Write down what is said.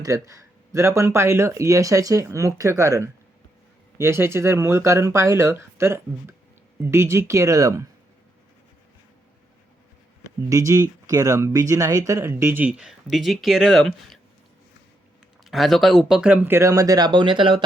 जर आपण पाहिलं यशाचे मुख्य कारण, यशाचे जर मूळ कारण पाहिलं तर DG Keralam, DG Keralam, busy नाही तर डीजी केरळम हा जो काही उपक्रम केरळमध्ये राबवण्यात आला होता.